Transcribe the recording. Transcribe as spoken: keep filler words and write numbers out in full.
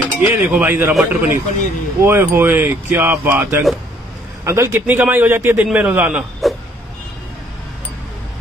ये देखो भाई जरा मटर पनीर, ओए होए क्या बात है। अंकल कितनी कमाई हो जाती है दिन में रोजाना?